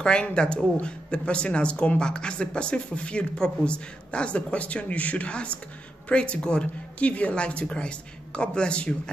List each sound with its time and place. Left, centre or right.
0.0 s speech: centre